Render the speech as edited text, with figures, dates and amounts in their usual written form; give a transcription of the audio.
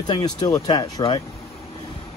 Everything is still attached, right?